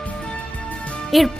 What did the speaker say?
এর।